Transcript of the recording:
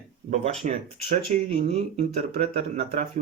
Bo właśnie w trzeciej linii interpreter natrafił.